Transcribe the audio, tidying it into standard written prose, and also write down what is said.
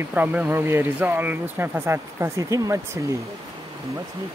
Problem हो गई है रिजॉल्व। उसमें फंसी थी मछली। मछली।